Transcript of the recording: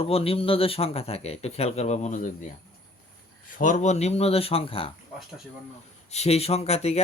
সর্বনিম্ন যে সংখ্যা থাকে, একটু খেয়াল করবা মনোযোগ দিয়া, সর্বনিম্ন যে সংখ্যা 88 সেই সংখ্যা থেকে।